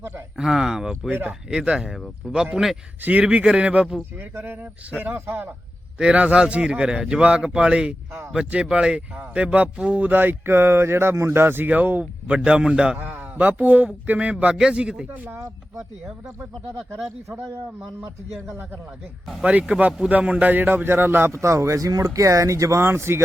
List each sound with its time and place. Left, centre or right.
0.3 s a man's voice: centre
3.0 s a man's voice: centre
4.2 s speech: right
6.0 s a man's voice: centre
12.5 s a man's voice: centre
13.0 s a man's voice: right
15.0 s speech: right
15.8 s a man's voice: centre
16.4 s a man's voice: right
18.4 s a man's voice: right
19.4 s a man's voice: centre; by 23.2 s right